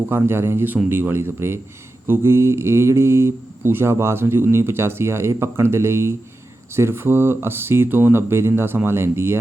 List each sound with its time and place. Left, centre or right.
0.1 s speech: right